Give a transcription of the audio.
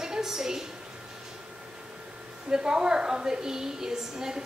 We can see the power of the E is negative.